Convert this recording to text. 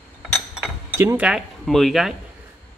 9 cái, 10 cái.